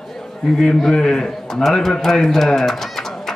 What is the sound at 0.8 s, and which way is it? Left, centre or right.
A man's voice, centre.